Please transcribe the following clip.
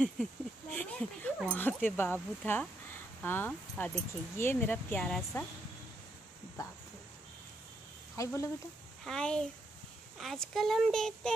वहाँ पे बाबू था। हाँ, और देखिए ये मेरा प्यारा सा बाबू। हाय बोलो बेटा। हाय। आजकल हम देखते।